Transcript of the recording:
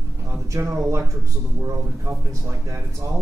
The General Electrics of the world and companies like that. It's all